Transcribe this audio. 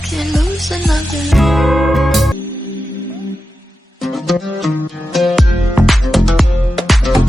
Can't lose another.